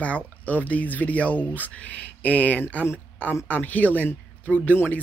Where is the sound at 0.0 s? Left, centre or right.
Left.